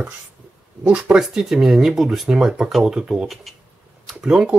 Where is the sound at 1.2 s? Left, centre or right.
Centre.